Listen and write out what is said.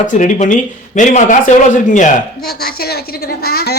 Ready பண்ணி. மேரிமா, காசு எவ்வளோ வச்சிருக்கீங்க? இந்த காசெல்லாம் வச்சிருக்கிறப்பா.